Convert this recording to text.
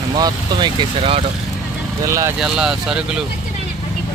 మొత్తం ఎక్కేసారు ఆటో. జిల్లా జిల్లా సరుకులు.